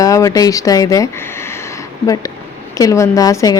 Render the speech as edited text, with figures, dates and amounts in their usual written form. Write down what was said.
ಸಿಕ್ಕಾಪಟ್ಟೆ ಇಷ್ಟ ಇದೆ. ಬಟ್ ಕೆಲವೊಂದು ಆಸೆಗಳು.